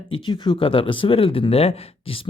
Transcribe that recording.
2Q kadar ısı verildiğinde cismin